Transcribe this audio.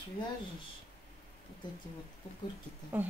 Вяжешь вот эти вот пупырки-то.